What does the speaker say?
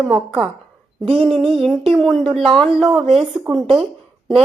మొక్క. దీనిని ఇంటి ముందు లాన్లో వేసుకుంటే.